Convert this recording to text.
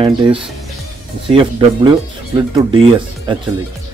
Is CFW split to DS actually.